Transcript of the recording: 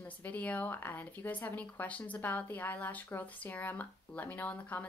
This video, and if you guys have any questions about the eyelash growth serum, let me know in the comments.